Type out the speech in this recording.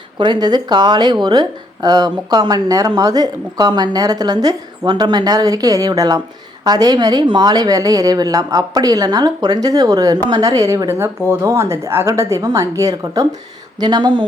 குறைந்தது காலை ஒரு 3/4 மணி நேரமாவது, 3/4 மணி நேரத்துலேருந்து 1.5 மணி நேரம் வரைக்கும் எரிய விடலாம். அதேமாதிரி மாலை வேளை எரிய விடலாம். அப்படி இல்லைனாலும் குறைஞ்சது ஒரு 1 மணி நேரம் எரிய விடுங்க, போதும். அந்த அகண்ட தீபம் அங்கேயே இருக்கட்டும். தினமும்.